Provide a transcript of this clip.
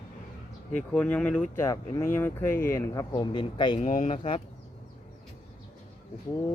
ที่คนยังไม่รู้จักยังไม่เคยเห็นครับ ผมเป็นไก่งวงนะครับ โอ้โห